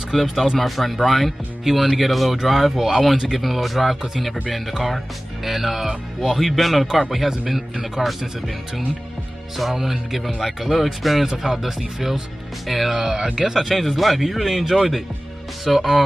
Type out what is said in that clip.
Clips, that was my friend Brian. He wanted to get a little drive. Well, I wanted to give him a little drive because he never been in the car. And well, he's been in the car, but he hasn't been in the car since it's been tuned. So I wanted to give him like a little experience of how Dusty feels. And I guess I changed his life. He really enjoyed it. So.